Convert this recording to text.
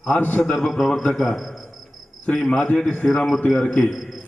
ఆర్ష ధర్మ ప్రవర్తక శ్రీ మాజేటి శ్రీరామూర్తి గారికి.